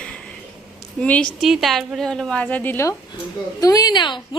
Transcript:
মিষ্টি, তারপরে হলো মাজা দিল। তুমি নাও।